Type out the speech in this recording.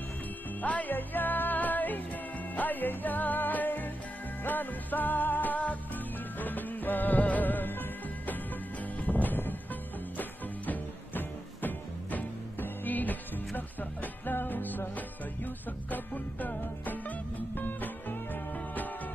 Ay ay ay, ay ay ay, nganong sakiton man. Inig sidlak sa adlaw sa sayo sa kabuntagon.